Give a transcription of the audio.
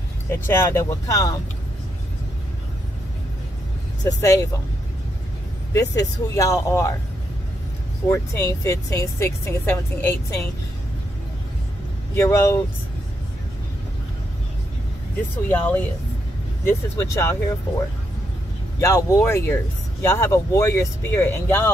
The child that will come to save them. This is who y'all are. 14, 15, 16, 17, 18 year olds. This is who y'all is. This is what y'all here for. Y'all warriors. Y'all have a warrior spirit, and y'all